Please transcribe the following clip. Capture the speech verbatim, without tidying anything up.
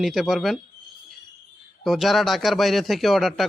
নিতে পারবেন। তো যারা ঢাকার বাইরে থেকে অর্ডারটা